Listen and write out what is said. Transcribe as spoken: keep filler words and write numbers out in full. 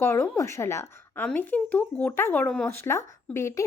গরম মশলা। আমি কিন্তু গোটা গরম মশলা বেটে।